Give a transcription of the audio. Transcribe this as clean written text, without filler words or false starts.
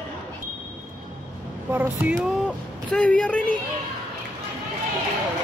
Va Rocío. Se desvía Reni.